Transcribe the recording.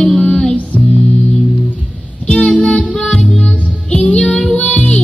I see. Can't let brightness in your way.